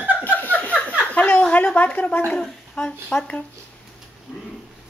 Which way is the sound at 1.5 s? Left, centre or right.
Left.